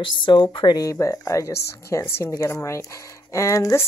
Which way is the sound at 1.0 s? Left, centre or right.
Left.